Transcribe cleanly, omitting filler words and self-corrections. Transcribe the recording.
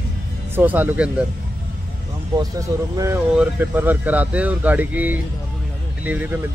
100 सालों के अंदर। तो हम पहुँचते हैं शोरूम में और पेपर वर्क कराते हैं और गाड़ी की डिलीवरी पे मिलते।